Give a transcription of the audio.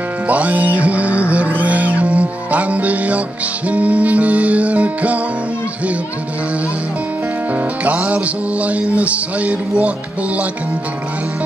By the ring, and the auctioneer comes here today. Cars line the sidewalk black and grey.